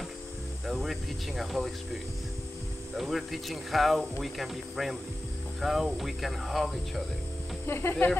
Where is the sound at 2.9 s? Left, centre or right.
Centre.